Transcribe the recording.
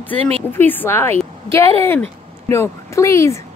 Timmy, slide. Get him! No, please.